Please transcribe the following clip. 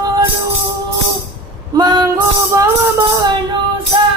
માંગુ ભવ ભવનો.